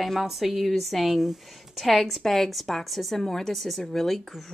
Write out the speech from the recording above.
I'm also using Tags, Bags, Boxes, and More. This is a really